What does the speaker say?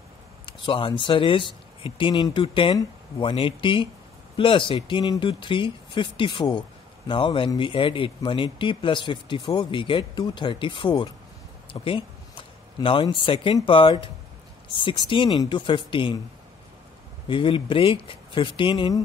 So answer is 18 into 10, 180 plus 18 into 3, 54. Now when we add it 180 plus 54, we get 234. Okay. Now in second part, 16 into 15. We will break 15 in